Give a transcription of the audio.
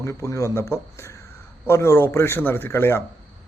പൊങ്ങി വന്നപ്പോൾ പറഞ്ഞു ഒരു ഓപ്പറേഷൻ നടത്തി കളയാം.